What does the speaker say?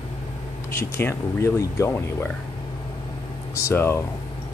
She can't really go anywhere. So.